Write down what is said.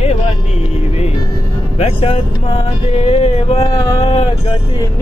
నీవే, ಬೆಟ್ಟದ್ ಮಾದೇವ ಗತಿ.